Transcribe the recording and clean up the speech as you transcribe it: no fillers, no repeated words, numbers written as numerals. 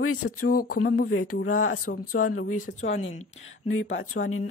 Louis-a chu khum a mu ve tura a sawm chuan Louis-a chuanin nui pah chuanin.